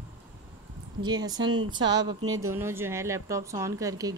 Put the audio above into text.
ये हसन साहब अपने दोनों जो है लैपटॉप्स ऑन करके।